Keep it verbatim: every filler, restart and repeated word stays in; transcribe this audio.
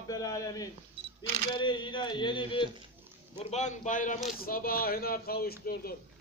Rabbel Alemin. Bizleri yine yeni bir Kurban Bayramı sabahına kavuşturdun.